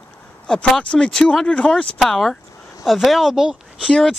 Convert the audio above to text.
Approximately 200 horsepower, available here at